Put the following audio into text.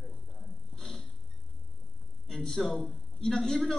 And so, even though